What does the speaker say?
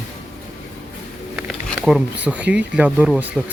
Корм сухий для дорослих.